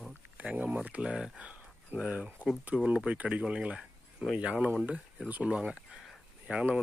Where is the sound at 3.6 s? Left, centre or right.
Centre.